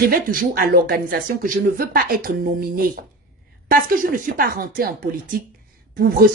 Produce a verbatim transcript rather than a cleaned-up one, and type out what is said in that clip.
Toujours à l'organisation que je ne veux pas être nominée. Parce que je ne suis pas rentrée en politique pour recevoir.